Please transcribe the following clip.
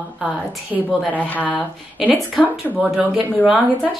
table that I have, and it's comfortable, don't get me wrong. It's actually